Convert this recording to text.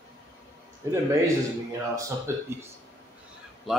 It amazes me how some of these, a lot